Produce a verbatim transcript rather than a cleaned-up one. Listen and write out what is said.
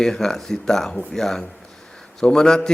หสิตะหกอย่าง โสมนัส